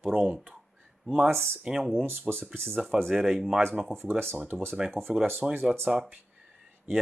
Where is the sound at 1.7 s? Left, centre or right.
Centre.